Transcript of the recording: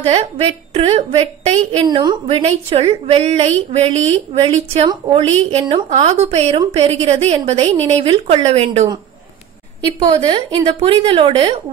வெற்று, வெட்டை என்னும் வினைச்சொல் வெள்ளை, வெளி, வெளிச்சம், ஒளி என்னும் ஆகுபெயரும் பெறுகிறது என்பதை நினைவில் கொள்ள வேண்டும். இப்போது இந்த புரிதலோடு.